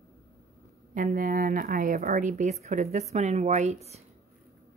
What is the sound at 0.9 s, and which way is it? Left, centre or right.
Speech, right.